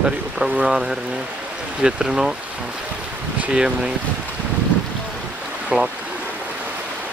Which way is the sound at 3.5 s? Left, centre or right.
Centre.